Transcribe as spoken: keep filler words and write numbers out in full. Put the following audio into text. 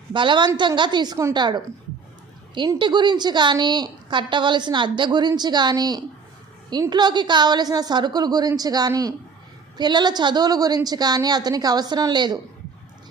బలవంతంగా తీసుకుంటాడు. ఇంటి గురించి కానీ, కట్టవలసిన అద్దె గురించి కానీ, ఇంట్లోకి కావలసిన సరుకుల గురించి కానీ, పిల్లల చదువుల గురించి కానీ అతనికి అవసరం లేదు.